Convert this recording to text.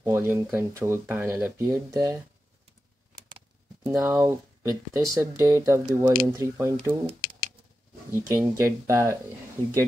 Volume control panel appeared there. Now with this update of the version 3.2, you get